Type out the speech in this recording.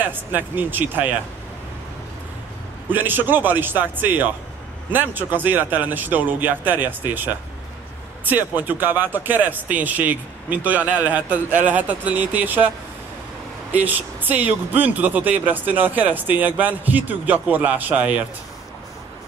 Keresztnek nincs itt helye. Ugyanis a globalisták célja nem csak az életellenes ideológiák terjesztése. Célpontjukká vált a kereszténység, mint olyan ellehetetlenítése, és céljuk bűntudatot ébreszteni a keresztényekben hitük gyakorlásáért.